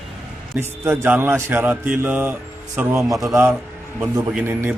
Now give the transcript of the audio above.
निश्चितच जालना शहरातील सर्व मतदार बंधू भगिनींनी.